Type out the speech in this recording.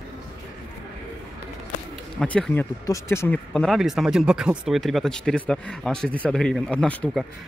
А тех нету. Те, что мне понравились, там один бокал стоит, ребята, 460 гривен. Одна штука.